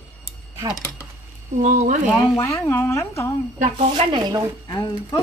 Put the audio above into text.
Thạch ngon quá mẹ. Ngon quá, ngon lắm con. Là con cái này luôn. Ừ, có.